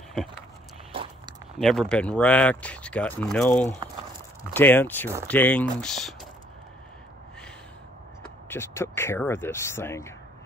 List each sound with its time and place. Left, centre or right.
1.6 s speech: centre
8.2 s speech: centre